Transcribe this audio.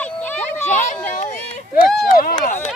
Good job, Nellie. Good job.